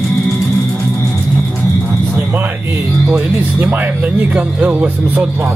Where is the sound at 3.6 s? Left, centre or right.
Right.